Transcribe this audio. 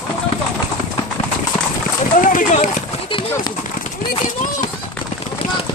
On est des monstres. On est des monstres.